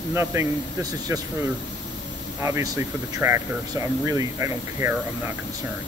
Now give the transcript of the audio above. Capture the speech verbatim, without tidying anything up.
Nothing, this is just for, obviously for the tractor, so I'm really, I don't care, I'm not concerned.